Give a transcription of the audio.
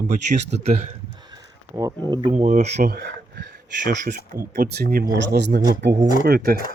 Чистити. От, ну, я думаю, що ще щось по ціні можна з ними поговорити.